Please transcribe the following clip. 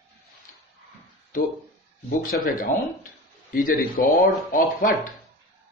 तो books of account is a record of what?